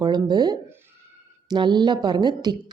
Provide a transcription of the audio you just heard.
குழம்பு நல்லா பாருங்கள்.